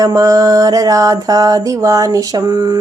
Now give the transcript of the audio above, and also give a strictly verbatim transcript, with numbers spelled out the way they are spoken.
ಮಾರರಾಧಾದಿವಾನಿಶಂ.